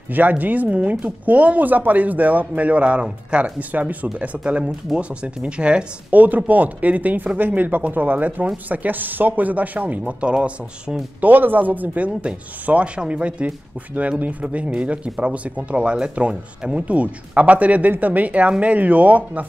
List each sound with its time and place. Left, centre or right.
0.1 s speech: right
6.1 s speech: right
11.1 s speech: right